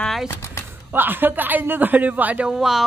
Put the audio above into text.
Guys. Wow, guys, look at it, wow.